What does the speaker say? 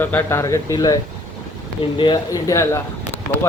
काय टार्गेट दिलं आहे इंडियाला, बघू.